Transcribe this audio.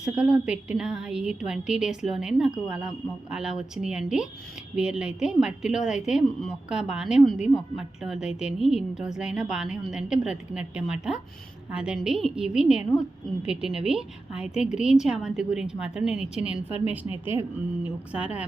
ఇసుకలో పెట్టిన ఈ 20 డేస్లోనే నాకు అలా వచ్చినాయండి వేర్లు అయితే. మట్టిలో అయితే మొక్క బాగానే ఉంది, మట్టిలో అయితేని ఇన్ని రోజులైనా బాగానే ఉందంటే బ్రతికినట్టే అన్నమాట. అదండి ఇవి నేను పెట్టినవి. అయితే గ్రీన్ చామంతి గురించి మాత్రం నేను ఇచ్చిన ఇన్ఫర్మేషన్ అయితే ఒకసారి.